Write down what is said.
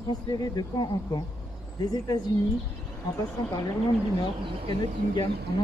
Transférés de camp en camp, des États-Unis, en passant par l'Irlande du Nord jusqu'à Nottingham en